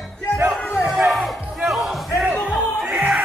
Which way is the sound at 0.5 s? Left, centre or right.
Centre.